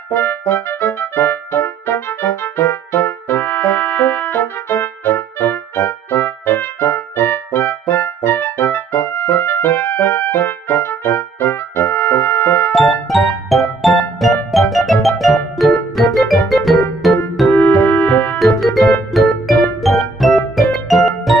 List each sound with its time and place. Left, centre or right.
0.1 s music: left
3.1 s brass instrument: left
9.0 s music: left
12.7 s music: centre
17.5 s music: left
18.1 s music: left
18.4 s music: centre